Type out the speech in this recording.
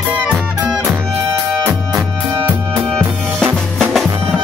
(no speech)